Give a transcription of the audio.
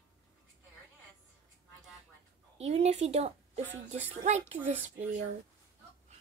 There it is. My dad went. Even if you don't, if you dislike this video.